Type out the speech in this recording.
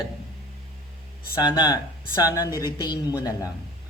Sana ni-retain mo na lang.